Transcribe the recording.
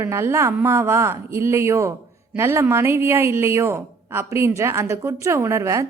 நல்ல அம்மாவா இல்லையோ, நல்ல மனைவியா இல்லையோ அப்படின்ற அந்த குற்ற உணர்வை.